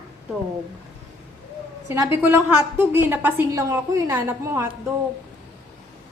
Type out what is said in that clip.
Dog. Sinabi ko lang hotdog eh. Napasing lang ako. Hinanap mo hotdog.